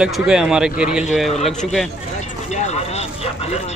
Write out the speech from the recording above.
लग चुका है हमारा कैरियल जो है वो लग चुका है।